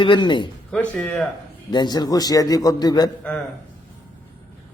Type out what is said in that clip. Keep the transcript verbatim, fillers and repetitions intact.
দিবেন নি? খুশি। ডেন্সের খুশিয়া দিয়ে কত দিবেন? হ্যাঁ।